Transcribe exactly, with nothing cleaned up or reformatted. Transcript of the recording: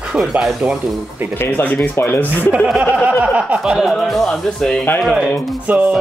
Could, but I don't want to take the Can you start giving spoilers? No, no, no, I'm just saying. I know. So.